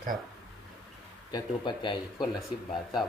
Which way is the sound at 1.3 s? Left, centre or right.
Centre.